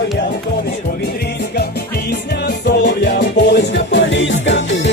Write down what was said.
Сонечко відрізка, пісня солов'я, полечка поліська.